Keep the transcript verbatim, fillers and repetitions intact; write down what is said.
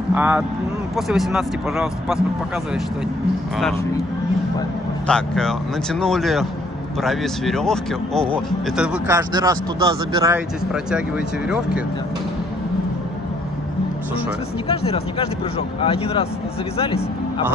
А ну, после восемнадцати, пожалуйста, паспорт показывает, что старше. Так, натянули провис веревки. Ого, это вы каждый раз туда забираетесь, протягиваете веревки? Да. Слушай. Ну, в смысле, не каждый раз, не каждый прыжок, а один раз завязались, а